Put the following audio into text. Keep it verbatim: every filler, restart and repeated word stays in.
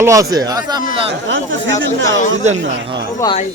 ভালো আছে। সিজন না, হ্যাঁ।